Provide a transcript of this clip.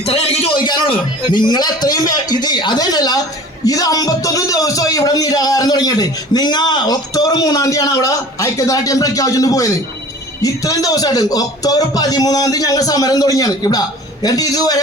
ഇത്ര എനിക്ക് ചോദിക്കാനുള്ളൂ. നിങ്ങൾ എത്രയും ഇത് അതന്നെയല്ല, ഇത് 51 ദിവസമായി ഇവിടെ നിരാഹാരം തുടങ്ങിയിട്ട്. നിങ്ങൾ ഒക്ടോബർ 3-ാം തീയതിയാണ് അവിടെ ഐക്യദാർഢ്യം പ്രഖ്യാപിച്ചുകൊണ്ട് പോയത്. ഇത്രയും ദിവസമായിട്ട് ഒക്ടോബർ 13-ാം തീയതി ഞങ്ങൾ സമരം തുടങ്ങിയാണ് ഇവിടെ. എന്നിട്ട് ഇതുവരെ.